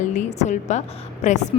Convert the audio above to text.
ಅಲ್ಲಿ ಸ್ವಲ್ಪ ಪ್ರೆಸ್.